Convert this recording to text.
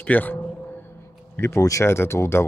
Успех и получает это удовольствие.